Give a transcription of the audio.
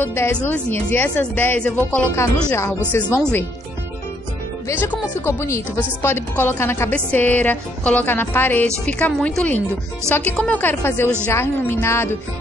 10 luzinhas. E essas 10 eu vou colocar no jarro, vocês vão ver. Veja como ficou bonito. Vocês podem colocar na cabeceira, colocar na parede, fica muito lindo. Só que como eu quero fazer o jarro iluminado,